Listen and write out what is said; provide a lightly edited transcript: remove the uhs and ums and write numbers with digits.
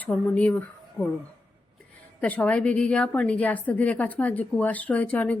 কাজকর্ম নিয়ে করবো। তা সবাই বেরিয়ে যাওয়ার পর নিজে আস্তে ধীরে কাজ করার যে কুয়াশ রয়েছে অনেক।